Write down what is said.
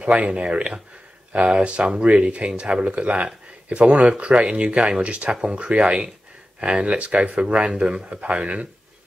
Playing area. So I'm really keen to have a look at that. If I want to create a new game, I just tap on create, and let's go for random opponent.